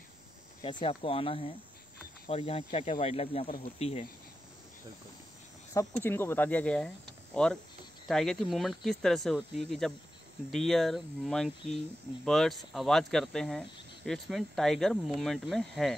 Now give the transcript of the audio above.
कैसे आपको आना है और यहाँ क्या क्या वाइल्ड लाइफ यहाँ पर होती है, बिल्कुल सब कुछ इनको बता दिया गया है। और टाइगर की मूवमेंट किस तरह से होती है कि जब dear, monkey, birds आवाज़ करते हैं, it's mean tiger movement में है।